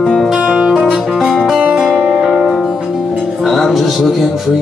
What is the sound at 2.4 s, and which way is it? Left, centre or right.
Music, centre.